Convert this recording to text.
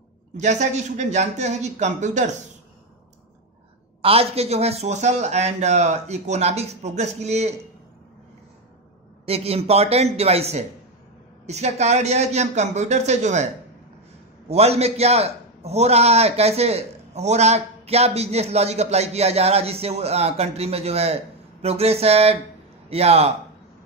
जैसा कि स्टूडेंट जानते हैं कि कंप्यूटर्स आज के जो है social and economics progress के लिए एक इम्पॉर्टेंट डिवाइस है। इसका कारण यह है कि हम कंप्यूटर से जो है वर्ल्ड में क्या हो रहा है, कैसे हो रहा है, क्या business logic apply किया जा रहा है जिससे वो कंट्री में जो है प्रोग्रेस है या।